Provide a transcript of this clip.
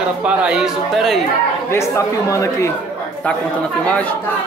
Paraíso, pera aí, vê se tá filmando aqui. Tá contando a filmagem? Tá.